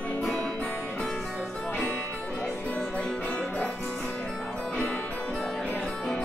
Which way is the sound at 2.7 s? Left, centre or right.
Left.